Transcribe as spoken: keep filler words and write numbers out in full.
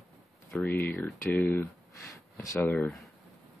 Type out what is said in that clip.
three or two. This other.